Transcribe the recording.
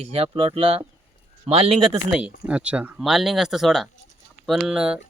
ह्या प्लॉटला माल निघतच नाही. माल निघत तर सोडा, पण.